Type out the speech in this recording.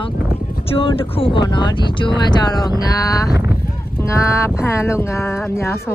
ကျွန်းတစ်ခုပေါ့နော်။ဒီကျွန်းကကြတော့ငါးဖမ်းလုပ်ငန်းအများဆုံး။